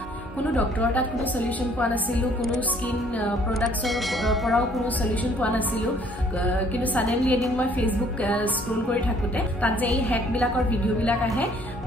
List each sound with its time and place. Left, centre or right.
0.6 s a woman's voice: left
3.5 s speech: centre
6.4 s music: left
7.2 s a woman's voice: left
9.6 s a woman's voice: left